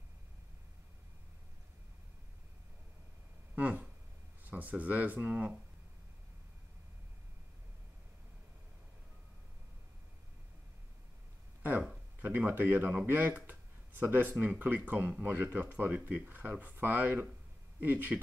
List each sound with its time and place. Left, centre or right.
3.5 s a sound: centre
4.5 s speech: centre
12.2 s speech: right